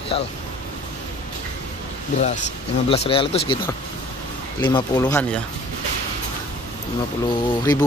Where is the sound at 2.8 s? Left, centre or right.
Centre.